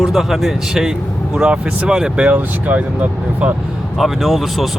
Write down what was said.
Burada hani şey hurafesi var ya, beyaz ışık aydınlatmıyor falan. Abi ne olursa olsun.